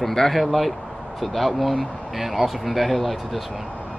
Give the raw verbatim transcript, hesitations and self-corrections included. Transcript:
From that headlight to that one, and also from that headlight to this one.